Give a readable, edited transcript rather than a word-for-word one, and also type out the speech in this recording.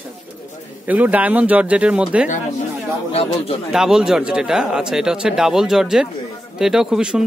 এগুলো ডায়মন্ড জর্জেটের মধ্যে, ডাবল জর্জেট এটা। আচ্ছা, এটা হচ্ছে ডাবল জর্জেট। তো এটাও খুবই সুন্দর।